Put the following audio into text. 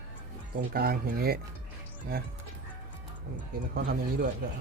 ตรงกลางอย่างนี้ นะ เห็นเขาทำอย่างนี้ด้วยก็